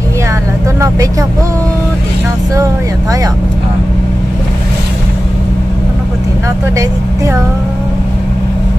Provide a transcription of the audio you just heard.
Là tôi nó bé cho cô thì nó sơ giờ thôi ạ. Nó có thì nó tôi để thì tiêu.